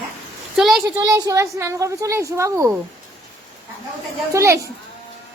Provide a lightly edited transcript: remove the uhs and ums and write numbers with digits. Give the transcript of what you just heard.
চলে এসো, চলে এসো, এবার স্নান করবে, চলে এসো বাবু, চলে এসো।